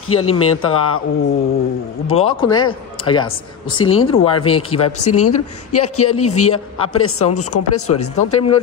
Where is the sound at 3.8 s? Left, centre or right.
Left.